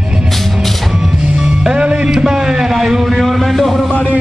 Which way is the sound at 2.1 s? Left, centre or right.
Centre.